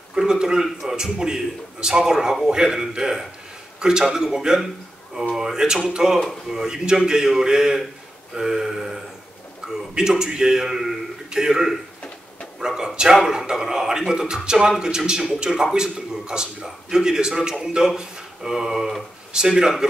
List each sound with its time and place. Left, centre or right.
0.2 s speech: centre
9.6 s a sound: centre
9.9 s a man's voice: centre